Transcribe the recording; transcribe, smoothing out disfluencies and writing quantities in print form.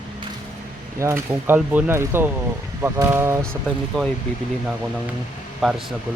Yan, kung kalbo na ito, baka sa time nito ay bibili na ako ng pares na gulong.